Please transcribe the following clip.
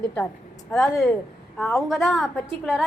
வந்துட்டார். அதாவது அவங்க தான் பர்டிகுலராக.